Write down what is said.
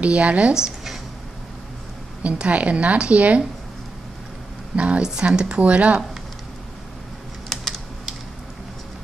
The others and tie a knot here. Now it's time to pull it up.